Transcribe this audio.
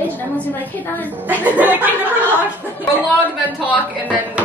And Emily's gonna be like, hey, Belen. Like in the prologue. Prologue, then talk, and then.